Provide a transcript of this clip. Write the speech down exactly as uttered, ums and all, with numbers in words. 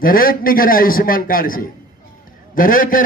દરેકની ઘરે આયુષ્યમાન કાર્ડ છે, દરેકે.